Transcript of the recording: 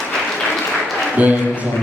네, 감사합니다.